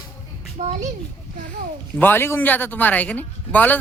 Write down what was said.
Bowling करो. Ball ही गुम जाता तुम्हारा, है की नाही बॉलच.